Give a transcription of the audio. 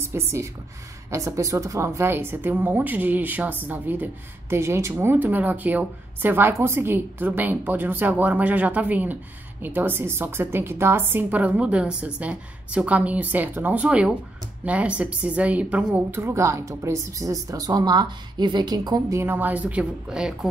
Específico. Essa pessoa tá falando: "Véi, você tem um monte de chances na vida, tem gente muito melhor que eu, você vai conseguir, tudo bem, pode não ser agora, mas já já tá vindo." Então, assim, só que você tem que dar sim para as mudanças, né? Se o caminho certo não sou eu, né? Você precisa ir para um outro lugar. Então, para isso, você precisa se transformar e ver quem combina mais do que com.